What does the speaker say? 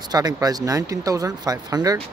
Starting price 19,500.